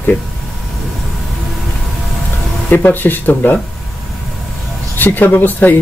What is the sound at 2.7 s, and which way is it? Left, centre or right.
Speech, left.